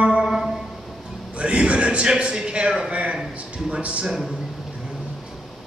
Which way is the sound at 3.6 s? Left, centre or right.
Right.